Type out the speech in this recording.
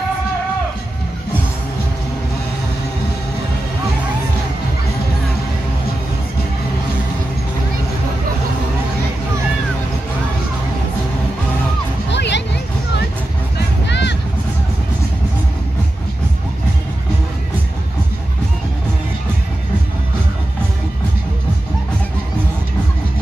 Oh yeah, it is. Come on.